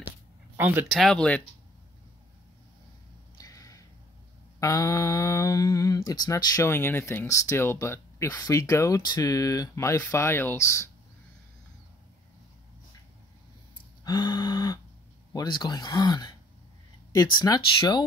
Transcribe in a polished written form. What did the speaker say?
On the tablet, it's not showing anything still, but if we go to my files, what is going on? It's not showing.